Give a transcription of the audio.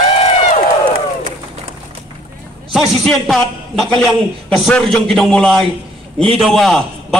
Sa shisien pat na ka liang ka sur jong ki nong Mawlai, ngi dawa ba